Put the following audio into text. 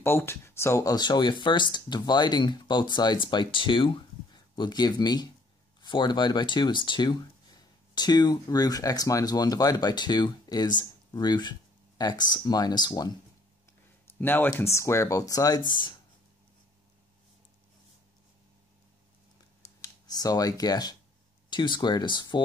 So I'll show you first, dividing both sides by 2 will give me 4 divided by 2 is 2. 2 root x minus 1 divided by 2 is root x minus 1. Now I can square both sides. So I get 2 squared is 4.